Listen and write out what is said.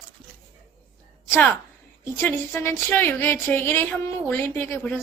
자, 2024년 7월 6일 제1회 현묵 올림픽을 보셨.